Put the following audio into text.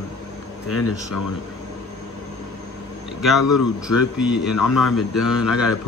Finish on it. It got a little drippy and I'm not even done. I gotta put